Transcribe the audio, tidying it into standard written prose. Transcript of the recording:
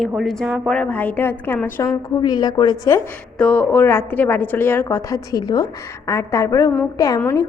হলুদ জামা পরা ভাইটা আজকে আমার সঙ্গে খুব লীলা করেছে। তো ওর রাত্রিরে বাড়ি চলে যাওয়ার কথা ছিল, আর তারপরে ওর মুখটা এমনই।